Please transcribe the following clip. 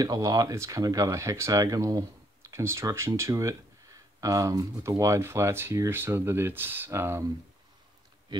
A lot. It's kind of got a hexagonal construction to it, with the wide flats here so that it's